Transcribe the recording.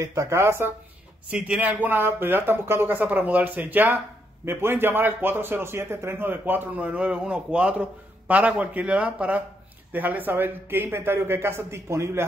Esta casa. Si tienen alguna, ¿verdad? Están buscando casa para mudarse ya, me pueden llamar al 407-394-9914 para cualquier edad, para dejarles saber qué inventario, qué casas disponibles.